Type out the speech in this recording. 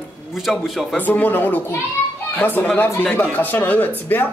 Bouchon bouchon. Ozomona yango lokumu. Masa na nga meli bacrachat na yo ya tiber.